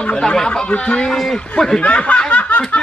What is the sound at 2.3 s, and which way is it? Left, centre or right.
Snicker, left.